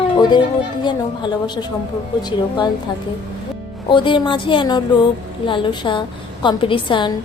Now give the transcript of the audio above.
ওদের মধ্যে যেন ভালোবাসা সম্পর্ক চিরকাল থাকে। ওদের মাঝে যেন লোভ, লালসা, কম্পিটিশান।